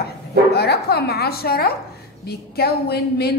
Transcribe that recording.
واحدة. يبقى رقم 10 بيتكون من.